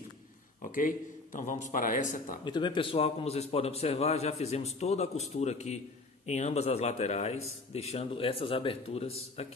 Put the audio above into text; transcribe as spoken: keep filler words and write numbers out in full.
Ok? Então vamos para essa etapa. Muito bem, pessoal, como vocês podem observar, já fizemos toda a costura aqui em ambas as laterais, deixando essas aberturas aqui.